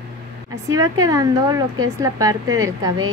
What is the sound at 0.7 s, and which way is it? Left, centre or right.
A woman's voice, centre.